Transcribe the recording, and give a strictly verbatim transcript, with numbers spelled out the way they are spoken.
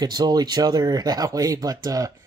Console each other that way. But uh,